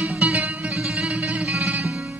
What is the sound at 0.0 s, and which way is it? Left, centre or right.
Music, centre.